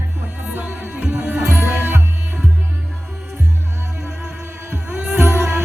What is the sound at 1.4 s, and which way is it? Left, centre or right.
Music, right.